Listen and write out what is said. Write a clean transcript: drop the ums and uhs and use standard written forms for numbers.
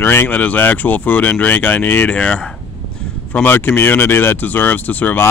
Drink that is actual food and drink I need here. From a community that deserves to survive.